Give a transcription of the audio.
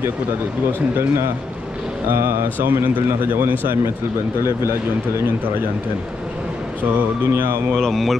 Ke kuta de, because ntelu na, saŋo miŋ na ntelu naata jaŋ, wo niŋ saayiŋ meŋ ntelu be, ntelu la village o, ntelu ye ɲiŋ tara jaŋ teŋ. So, duniyaa moo la moolu.